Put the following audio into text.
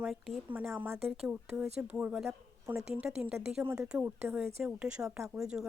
Clip, মানে আমাদেরকে উঠতে হয়েছে ভোরবেলা 2:45, 3টার দিকে আমাদেরকে উঠতে হয়েছে। উঠে সব ঠাকুরের জোগাড়।